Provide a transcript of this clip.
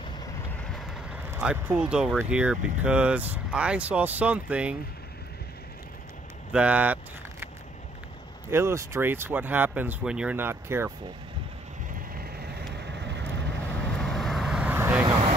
I pulled over here because I saw something that illustrates what happens when you're not careful. Hang on.